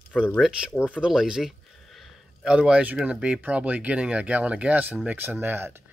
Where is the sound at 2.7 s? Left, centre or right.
Right.